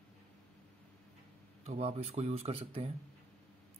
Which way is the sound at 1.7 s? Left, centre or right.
Right.